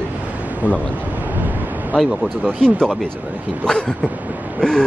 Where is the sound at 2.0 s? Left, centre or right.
Centre.